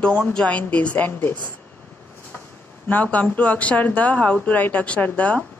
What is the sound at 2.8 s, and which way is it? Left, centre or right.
Speech, left.